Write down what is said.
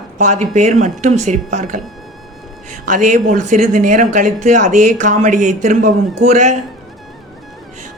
பாதி பேர் மட்டும் சிரிப்பார்கள். அதேபோல் சிறிது நேரம் கழித்து அதே காமெடியை திரும்பவும் கூற.